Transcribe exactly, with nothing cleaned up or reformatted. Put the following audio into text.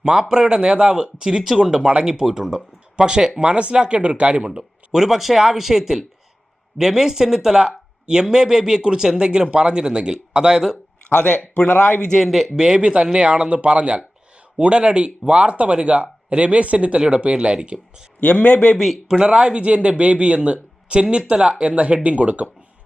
മാപ്രയുടെ നേതാവ് ചിരിച്ചുകൊണ്ട് മടങ്ങിപ്പോയിട്ടുണ്ട്. പക്ഷേ മനസ്സിലാക്കേണ്ട ഒരു കാര്യമുണ്ട്. ഒരു പക്ഷേ ആ വിഷയത്തിൽ രമേശ് ചെന്നിത്തല എം എ ബേബിയെക്കുറിച്ച് എന്തെങ്കിലും പറഞ്ഞിരുന്നെങ്കിൽ, അതായത് അതെ പിണറായി വിജയന്റെ ബേബി തന്നെയാണെന്ന് പറഞ്ഞാൽ ഉടനടി വാർത്ത വരിക രമേശ് ചെന്നിത്തലയുടെ പേരിലായിരിക്കും. M A baby Pinarayi വിജയന്റെ ബേബി എന്ന് ചെന്നിത്തല എന്ന ഹെഡിങ് കൊടുക്കും.